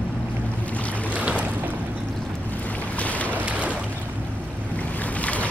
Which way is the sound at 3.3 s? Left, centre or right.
Right.